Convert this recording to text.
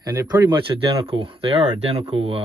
And they're pretty much identical. They are identical.